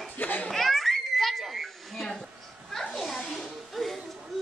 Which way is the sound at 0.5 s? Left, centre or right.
Centre.